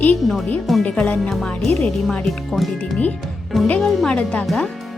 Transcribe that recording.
ಈಗ ನೋಡಿ, ಉಂಡೆಗಳನ್ನು ಮಾಡಿ ರೆಡಿ ಮಾಡಿಟ್ಕೊಂಡಿದ್ದೀನಿ. ಉಂಡೆಗಳು ಮಾಡಿದಾಗ.